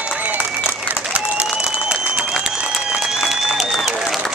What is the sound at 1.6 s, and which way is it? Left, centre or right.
Applause, centre.